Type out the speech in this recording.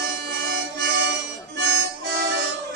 (no speech)